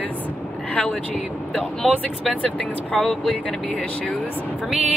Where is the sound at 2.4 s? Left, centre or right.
Left.